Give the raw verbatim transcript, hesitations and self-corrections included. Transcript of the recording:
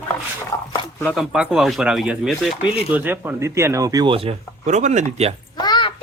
થોડાક આમ પાકવા ઉપર આવી ગયા છે. મેં તો એક પી લીધો છે, પણ દિત્યાને હવે પીવો છે, બરોબર ને દિત્યા?